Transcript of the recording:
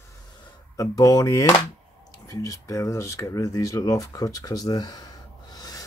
A Barney in. If you just bear with us, I'll just get rid of these little offcuts because they're